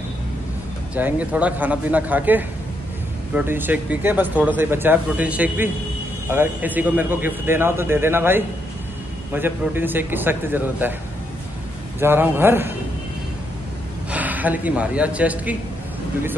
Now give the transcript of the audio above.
जाएंगे थोड़ा खाना पीना खा के, protein shake P के, बस थोड़ा सा ही बचा है प्रोटीन शेक भी। अगर किसी को मेरे को गिफ्ट देना हो तो दे देना भाई, मुझे प्रोटीन शेक की सख्त ज़रूरत है। जा रहा हूँ घर, हल्की मारी आज चेस्ट की, क्योंकि।